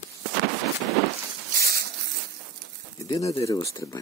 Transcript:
Іди на дерево стрибай.